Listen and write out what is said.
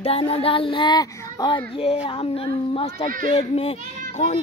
दाना डालना है। और ये हमने मस्टर्ड खेत में कौन।